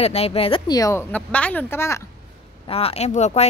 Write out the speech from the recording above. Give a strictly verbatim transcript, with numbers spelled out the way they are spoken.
Đợt này về rất nhiều, ngập bãi luôn các bác ạ. Đó, em vừa quay.